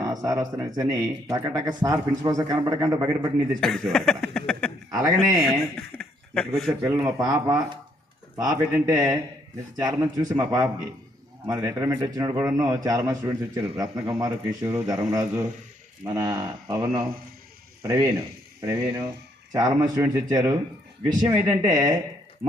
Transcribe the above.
Sir వస్తున్నారు అని టక టక sir principal sir కనపడకుండా బకెట్ పట్టి నీళ్ళు తెచ్చి పెట్టేసేవారు. అలాగనే ఇక్కడికి వచ్చే పిల్లలు, మా పాప ఏంటంటే చాలామంది చూసి మా పాపకి మన రిటైర్మెంట్ వచ్చినప్పుడు కూడాను చాలామంది స్టూడెంట్స్ వచ్చారు. రత్నకుమార్, కిషోరు, ధర్మరాజు, మన పవన్, ప్రవీణ్ చాలామంది స్టూడెంట్స్ వచ్చారు. విషయం ఏంటంటే.